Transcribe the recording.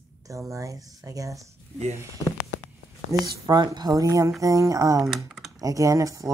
Still nice, I guess. Yeah. This front podium thing, again, a